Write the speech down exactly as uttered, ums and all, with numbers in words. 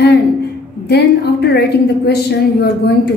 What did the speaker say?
And then after writing the question, you are going to